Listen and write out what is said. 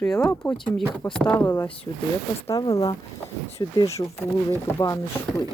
А потім їх поставила сюди. Я поставила сюди ж вулик, баночку.